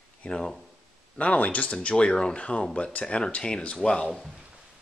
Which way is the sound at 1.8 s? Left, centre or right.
Left.